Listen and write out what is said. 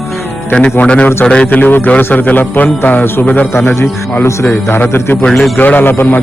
त्यांनी कोंढाण्यावर चढाई केली व गड सर केला, पण सुभेदार तानाजी मालुसरे धारातीर्थी पडले. गड आला पण.